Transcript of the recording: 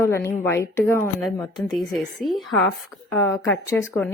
అని వైట్గా ఉన్నది మొత్తం తీసేసి హాఫ్ కట్ చేసుకొని.